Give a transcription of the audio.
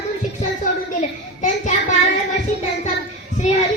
शिक्षण सोडून दिले. त्यांच्या 12व्या वर्षी त्यांचा श्रीहरी.